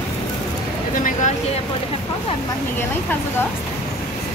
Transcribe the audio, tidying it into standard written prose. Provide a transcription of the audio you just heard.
Eu também gosto de repolho refogado, mas ninguém lá em casa gosta.